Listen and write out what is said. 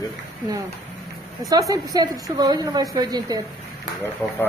Não. É só 100% de chuva hoje, não vai chover o dia inteiro.